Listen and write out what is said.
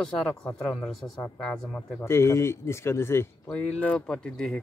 साह्रो खतरा हुँदो रहेछ साँपको आज मात्रै त्यही निस्कँदैछ। पहिलोपट्टि देखेको।